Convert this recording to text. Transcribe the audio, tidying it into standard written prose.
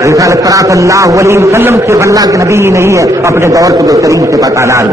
रिसालत सल्लल्लाहु अलैहि वसल्लम सिर्फ अल्लाह के नबी ही नहीं है, अपने दौर के बेहतरीन सिपहसालार।